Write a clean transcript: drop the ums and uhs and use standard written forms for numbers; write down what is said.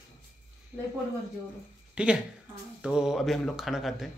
लय पोटभर जेवलो. ठीक है. तो अभी हम लोग खाना खाते हैं.